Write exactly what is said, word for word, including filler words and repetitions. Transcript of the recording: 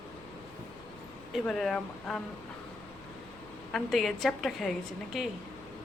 এবারে আম আন- আনতে গিয়ে চ্যাপটা খেয়ে গেছে নাকি?